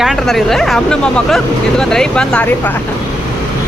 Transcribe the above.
ಅದಾರ ಇವ್ರು. ಅಮ್ಮನ ಮೊಮ್ಮಕ್ಕಳು ನಿಂತ್ಕೊಂಡ್ರೆ. ಈಗ ಬಂದ್ಲ ಆರೀಫ.